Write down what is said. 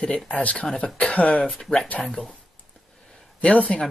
It as kind of a curved rectangle. The other thing I'm